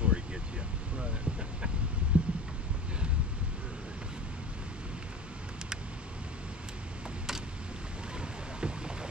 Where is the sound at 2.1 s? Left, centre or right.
Right.